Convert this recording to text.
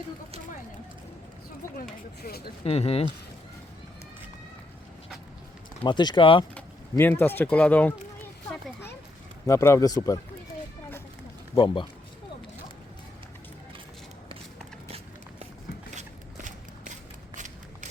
Tylko w Promajnie. Są w ogóle najlepsze lody. Mhm. Matyśka, mięta z czekoladą. Przepycha. Naprawdę super. Bomba.